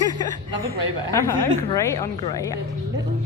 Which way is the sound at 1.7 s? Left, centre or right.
Centre.